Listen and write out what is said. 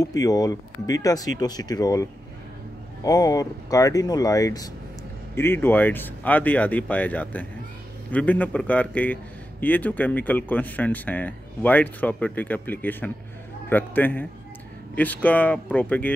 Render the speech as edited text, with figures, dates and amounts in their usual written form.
लुपियोल, beta सीटोसिटेरॉल और कार्डिनोलाइड्स, इरिडोइड्स आदि आदि पाए जाते हैं। विभिन्न प्रकार के ये जो केमिकल कॉन्स्टिट्यूएंट्स हैं wide therapeutic application रखते हैं। इसका प्रोपेगेशन।